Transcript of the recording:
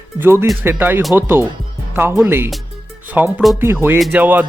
যদি সেটাই হতো, তাহলে সম্প্রতি হয়ে যাওয়া